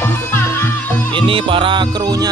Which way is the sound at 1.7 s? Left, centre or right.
Right.